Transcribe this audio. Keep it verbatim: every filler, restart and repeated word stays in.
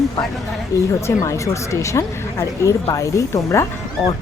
পারে। এই হচ্ছে মাইসোর স্টেশন, আর এর বাইরেই তোমরা অটো।